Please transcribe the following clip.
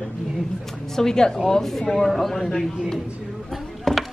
So we got all four already here.